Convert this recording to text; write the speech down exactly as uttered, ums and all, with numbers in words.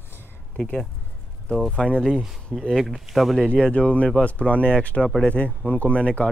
ठीक है। तो फाइनली एक टब ले लिया, जो मेरे पास पुराने एक्स्ट्रा पड़े थे उनको मैंने काट।